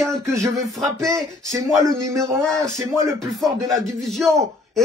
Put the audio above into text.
Que je vais frapper, c'est moi le numéro 1, c'est moi le plus fort de la division.